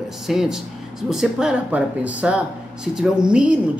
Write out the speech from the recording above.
Adolescentes, se você parar para pensar, se tiver o mínimo